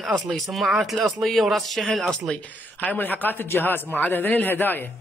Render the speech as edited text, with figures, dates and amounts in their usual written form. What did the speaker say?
أصلي، سماعات الأصلية وراس الشحن الأصلي. هاي ملحقات الجهاز ما عدا هذين الهدايا.